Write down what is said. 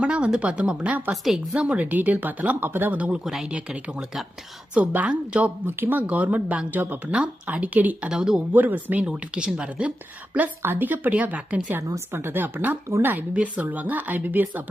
ஆனால் வந்து பார்த்தோம் அப்படின்னா ஃபஸ்ட்டு எக்ஸாமோட டீட்டெயில் பார்த்தலாம். அப்போ தான் வந்து உங்களுக்கு ஒரு ஐடியா கிடைக்கும் உங்களுக்கு. So bank job, முக்கியமாக government bank job அப்படின்னா அடிக்கடி, அதாவது ஒவ்வொரு வருஷமே நோட்டிஃபிகேஷன் வருது. ப்ளஸ் அதிகப்படியாக வேக்கன்சி அனௌன்ஸ் பண்ணுறது அப்படின்னா ஒன்று ஐபிபிஎஸ் சொல்லுவாங்க. ஐபிபிஎஸ்.